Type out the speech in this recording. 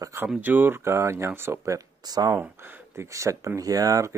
Ka kham jur ka ñiang sohpet saw. Te ki shait pynhiar.